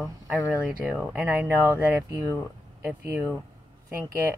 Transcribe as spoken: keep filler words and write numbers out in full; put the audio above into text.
I really do. And I know that if you if you think it.